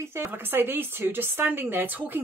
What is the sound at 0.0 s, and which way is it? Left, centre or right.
Speech, right.